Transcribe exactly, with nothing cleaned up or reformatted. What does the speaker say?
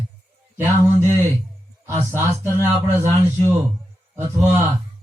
ત્યાં સુધી આ શાસ્ત્રને આપણે જાણશું અથવા.